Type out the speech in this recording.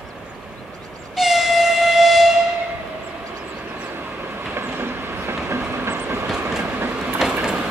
(no speech)